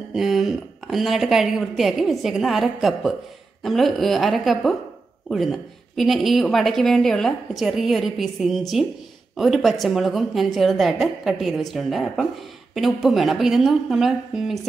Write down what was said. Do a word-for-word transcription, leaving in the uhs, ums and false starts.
നന്നായിട്ട് കഴുകി വൃത്തിയാക്കി വെച്ചേക്കുന്ന അരക്കപ്പ് നമ്മൾ അരക്കപ്പ് ഉഴുന്ന്, പിന്നെ ഈ വടയ്ക്ക് വേണ്ടിയുള്ള ചെറിയൊരു പീസ് ഇഞ്ചി, ഒരു പച്ചമുളകും ഞാൻ ചെറുതായിട്ട് കട്ട് ചെയ്ത് വെച്ചിട്ടുണ്ട്. അപ്പം പിന്നെ ഉപ്പും വേണം. അപ്പം ഇതൊന്നും നമ്മൾ മിക്സ്.